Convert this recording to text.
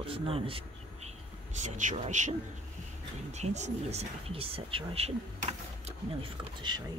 What's known as saturation. The intensity is, I think, is saturation. I nearly forgot to show you.